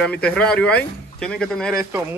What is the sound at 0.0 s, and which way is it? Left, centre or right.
Speech, centre.